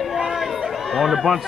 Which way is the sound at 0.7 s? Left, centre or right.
Centre.